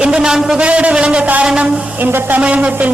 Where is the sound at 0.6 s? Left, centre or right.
Right.